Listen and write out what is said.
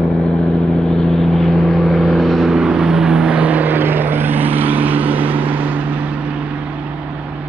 (no speech)